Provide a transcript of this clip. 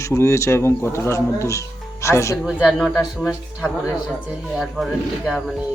শুরু হয়েছে এবং কতটার মধ্যে শেষ? আজকের পূজা 9টার সময় ঠাকুর এসেছে, এরপরের থেকে মানে।